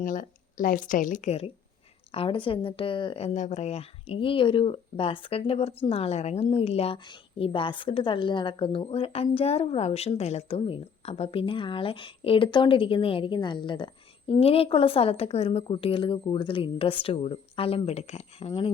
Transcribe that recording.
ഞങ്ങൾ ലൈഫ് സ്റ്റൈലിൽ കയറി. അവിടെ ചെന്നിട്ട് എന്താ പറയുക, ഈ ഒരു ബാസ്ക്കറ്റിന്റെ പുറത്ത് ആളിറങ്ങുന്നുമില്ല. ഈ ബാസ്ക്കറ്റ് തള്ളി നടക്കുന്നു. ഒരു 5-6 പ്രാവശ്യം നിലത്തും വീണു. അപ്പോൾ പിന്നെ ആളെ എടുത്തോണ്ടിരിക്കുന്നതായിരിക്കും നല്ലത്. ഇങ്ങനെയൊക്കെയുള്ള സ്ഥലത്തൊക്കെ വരുമ്പോൾ കുട്ടികൾക്ക് കൂടുതൽ ഇൻട്രസ്റ്റ് കൂടും അലമ്പെടുക്കാൻ. അങ്ങനെ.